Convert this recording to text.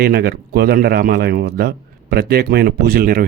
నగర్ కోదండ రామాలయం వద్ద ప్రత్యేకమైన పూజలు.